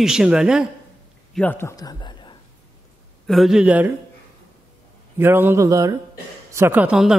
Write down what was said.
İçin böyle cihat böyle. Öldüler, yaralandılar, sakatlandılar.